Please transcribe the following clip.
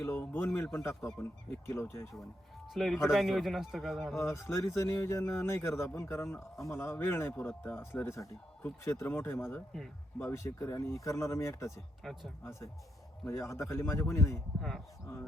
Kilo bone meal पण टाकतो आपण 1 किलोच्या हिशोबाने. स्लरीचं काय नियोजन असतं का झाडाला? स्लरीचं नियोजन नाही करत आपण, कारण आम्हाला वेळ नाही पुरत त्या स्लरीसाठी. खूप क्षेत्र मोठं आहे माझं, 22 एकर आहे आणि करणारा मी एकटाच आहे. असं आहे, म्हणजे हाताखाली माझ्या कोणी नाही.